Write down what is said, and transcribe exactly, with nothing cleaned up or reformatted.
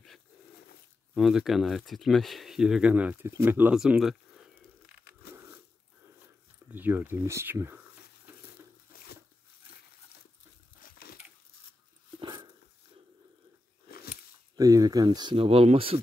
Ona da qənaət etmək, yerə qənaət etmək lazımdır. Gördüyünüz kimi. Və yenə qəndisine alması.